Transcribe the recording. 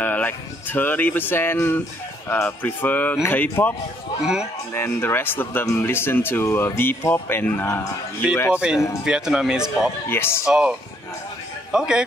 Like 30% prefer K-pop, and then the rest of them listen to V-pop and US. V-pop and Vietnamese pop. Yes. Oh. Okay.